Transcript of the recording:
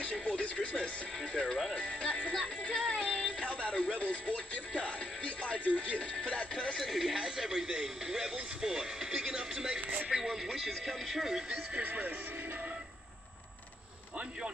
Wishing for this Christmas? New pair of runners. Lots and lots of toys. How about a Rebel Sport gift card? The ideal gift for that person who has everything. Rebel Sport, big enough to make everyone's wishes come true this Christmas. I'm John.